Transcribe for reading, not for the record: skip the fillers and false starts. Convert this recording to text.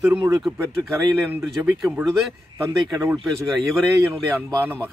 திருமுழுக்கு பெற்று கரையில் நின்று ஜெபிக்கும் பொழுது தந்தை கடவுள் பேசுகிறார், இவரே என்னுடைய அன்பான மகன்.